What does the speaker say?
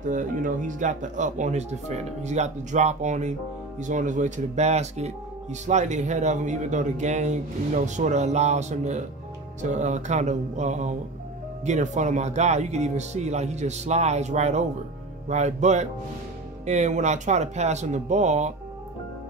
You know, he's got the up on his defender. He's got the drop on him. He's on his way to the basket. He's slightly ahead of him, even though the game, you know, sort of allows him to kind of get in front of my guy. You can even see, like, he just slides right over, right? But, and when I try to pass him the ball,